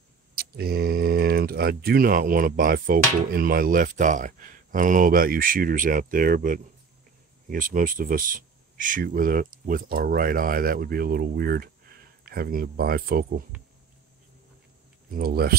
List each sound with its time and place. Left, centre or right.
0.4 s speech: right
15.0 s speech: right